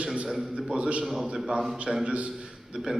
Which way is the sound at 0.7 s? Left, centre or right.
Right.